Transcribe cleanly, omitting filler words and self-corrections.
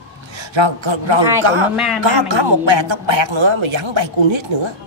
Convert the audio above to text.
Rồi có một bà tóc bạc nữa mà dẫn bầy con nít nữa.